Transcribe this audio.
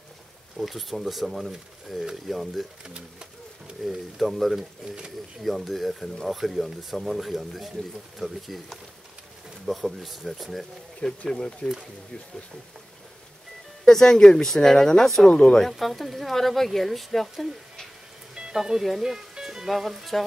30 ton da samanım yandı. Damlarım yandı efendim, ahır yandı, samanlık yandı. Şimdi tabii ki bakabilirsiniz hepsine. Kepçe mepçe göstersin. Sen görmüşsün herhalde. Nasıl oldu olay? Ben kalktım, dedim araba gelmiş, baktım. Bakır yani, bağırdı çağırdı.